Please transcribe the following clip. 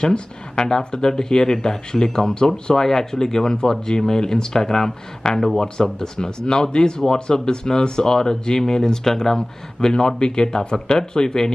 And after that here it actually comes out. So I actually given for Gmail, Instagram and WhatsApp business. Now this WhatsApp business or Gmail, Instagram will not be get affected. So if any